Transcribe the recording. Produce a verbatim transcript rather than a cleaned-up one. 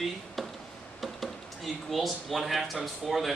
Equals one half times four, that's